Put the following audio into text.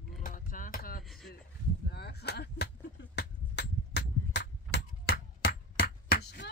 چند خدشه.